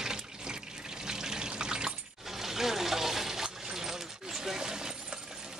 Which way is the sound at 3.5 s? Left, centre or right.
Centre.